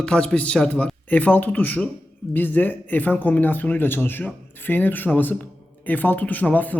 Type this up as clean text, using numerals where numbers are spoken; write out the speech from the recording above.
Touchpad işareti var. F6 tuşu bizde Fn kombinasyonuyla çalışıyor. Fn tuşuna basıp F6 tuşuna bastığım